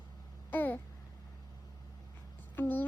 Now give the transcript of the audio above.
เออ อันนี้